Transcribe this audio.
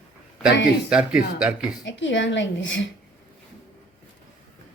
Turkish, Turkish, Turkish. একই Bangla English.